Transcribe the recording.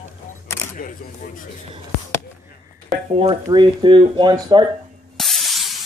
He's got his own launch system. 4, 3, 2, 1, start.